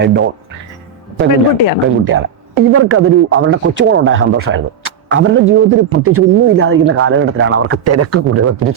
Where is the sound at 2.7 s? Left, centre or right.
Right.